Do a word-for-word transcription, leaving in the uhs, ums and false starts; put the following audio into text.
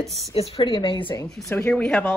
It's, it's pretty amazing. So here we have all